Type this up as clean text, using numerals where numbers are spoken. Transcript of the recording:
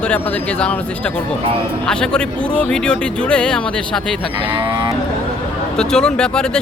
আপনাদেরকে জানানোর চেষ্টা করব। আশা করি পুরো ভিডিওটি জুড়ে আমাদের সাথেই থাকবেন। তো চলুন ব্যাপারীদের।